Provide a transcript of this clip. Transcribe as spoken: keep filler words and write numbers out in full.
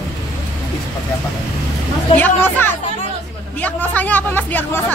Nanti seperti apa? Diagnosa, diagnosanya apa Mas? Diagnosa?